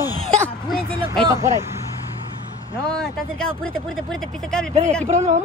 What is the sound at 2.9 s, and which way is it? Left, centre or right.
Speech, centre.